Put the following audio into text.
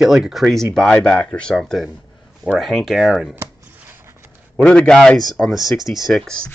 Get like a crazy buyback or something, or a Hank Aaron. What are the guys on the 66?